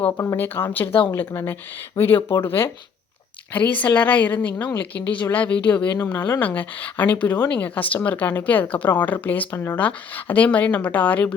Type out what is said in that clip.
Open பண்ணி காமிச்சிட்டு தான் உங்களுக்கு நான் வீடியோ போடுவேன். ரீசெல்லராக இருந்தீங்கன்னா உங்களுக்கு இண்டிவிஜுவலாக வீடியோ வேணும்னாலும் நாங்கள் அனுப்பிடுவோம். நீங்கள் கஸ்டமருக்கு அனுப்பி அதுக்கப்புறம் ஆர்டர் ப்ளேஸ் பண்ணணும். அதே மாதிரி நம்மகிட்ட ஆரி.